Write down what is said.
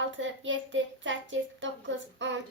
6, 7, 8, 9, 10.